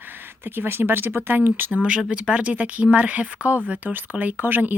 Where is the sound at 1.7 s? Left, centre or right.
Right.